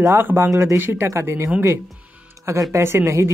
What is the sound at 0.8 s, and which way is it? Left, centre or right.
Speech, right.